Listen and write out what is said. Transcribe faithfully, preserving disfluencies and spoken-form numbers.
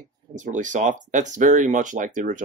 It's really soft. That's very much like the original.